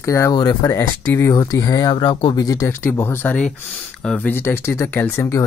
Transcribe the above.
इसके अलावा वो रेफर XT भी होती है। और आपको विजिट XT बहुत सारे विजिट XT तो कैल्शियम की।